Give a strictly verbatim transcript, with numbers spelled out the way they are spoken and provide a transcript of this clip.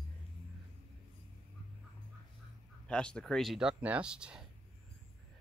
Past the crazy duck nest.